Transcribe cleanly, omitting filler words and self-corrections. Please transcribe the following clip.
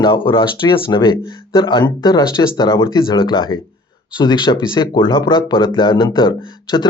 नाव राष्ट्रीयच नव्हे तर आंतरराष्ट्रीय स्तरावरती झळकलं आहे. सुदीक्षा पिसे कोल्हापुरात परतल्यानंतर छत्रपती.